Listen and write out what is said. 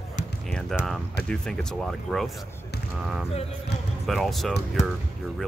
And I do think it's a lot of growth, but also you're really